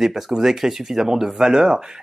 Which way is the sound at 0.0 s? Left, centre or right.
Centre.